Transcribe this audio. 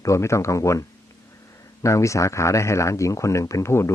โดยไม่ต้องกังวล นางวิสาขาได้ให้หลานหญิงคนหนึ่งเป็นผู้ดู